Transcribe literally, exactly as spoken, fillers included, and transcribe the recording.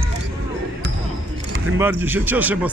Tym bardziej się cieszę, bo